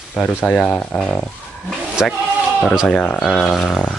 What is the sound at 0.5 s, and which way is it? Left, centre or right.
Speech, left.